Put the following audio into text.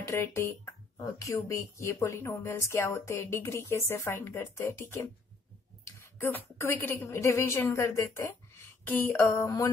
Quadratic, cubic, ये polynomials क्या होते हैं, डिग्री कैसे फाइंड करते हैं, ठीक है। क्विक रिवीजन कर देते हैं कि।